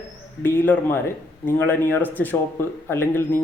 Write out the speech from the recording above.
ഡീലർമാർ നിങ്ങളെ nearest shop അല്ലെങ്കിൽ.